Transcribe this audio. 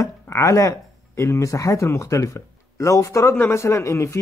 على المساحات المختلفة. لو افترضنا مثلا ان في